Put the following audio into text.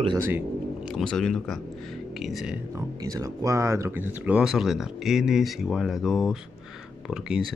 Es así, como estás viendo acá, 15, ¿no? 15 a la 4, 15, lo vamos a ordenar. N es igual a 2 por 15.